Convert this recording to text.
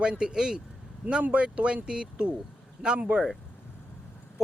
28, number 22, number